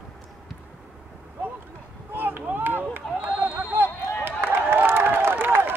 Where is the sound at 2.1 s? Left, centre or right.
Right.